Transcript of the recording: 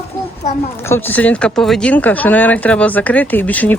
Хлопці, сьогодні така поведінка, що, мабуть, їх треба закрити і більше ніколи.